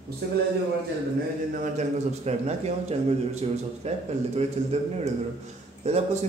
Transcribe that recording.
उससे पहले जो हमारे चैनल पर नए हैं, जिन्होंने हमारे चैनल को सब्सक्राइब ना किया हो, चैनल को जरूर से जरूर सब्सक्राइब कर ले। तो चलते अपने वीडियो पर। तो आपको।